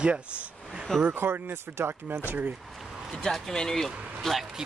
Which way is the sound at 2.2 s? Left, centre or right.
Right.